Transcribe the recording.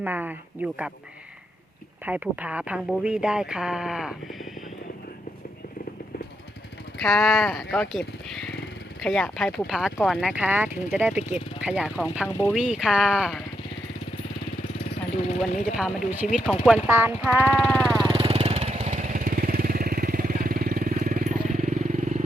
มาอยู่กับ พายภูผาพังโบวี่ได้ค่ะ ค่ะ ก็เก็บ ขยะพายภูผาก่อนนะคะ ถึงจะได้ไปเก็บขยะของพังโบวี่ค่ะ มาดูวันนี้จะพามาดูชีวิตของควนตาลค่ะ